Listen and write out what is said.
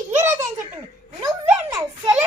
ఈ రోజు ఏం చెప్పింది, నువ్వే.